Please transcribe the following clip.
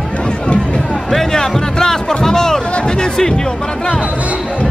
Veña, para atrás, por favor, que teñen sitio, para atrás.